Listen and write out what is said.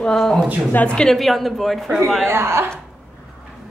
Well, that's gonna be on the board for a while. Yeah.